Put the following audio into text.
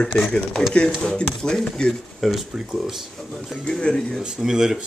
Taking the I can't fucking play it good. That was pretty close. I'm not that good at it yet. Let me light up.